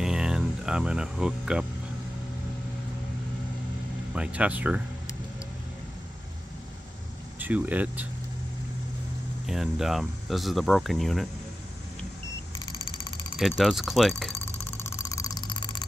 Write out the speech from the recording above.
And I'm going to hook up my tester to it. And this is the broken unit. It does click.